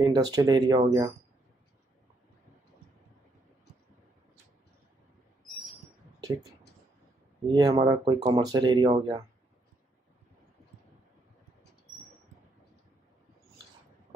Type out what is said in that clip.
Industrial area हो गया, ठीक। ये हमारा कोई कॉमर्शियल एरिया हो गया।